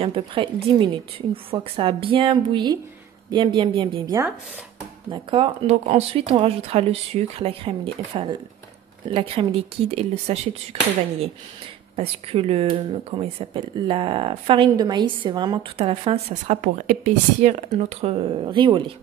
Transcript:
À peu près 10 minutes. Une fois que ça a bien bouilli, bien, bien, bien, bien, bien. D'accord. Donc ensuite, on rajoutera le sucre, la crème liquide et le sachet de sucre vanillé. Parce que le, comment il s'appelle, la farine de maïs, c'est vraiment tout à la fin, ça sera pour épaissir notre riz au lait.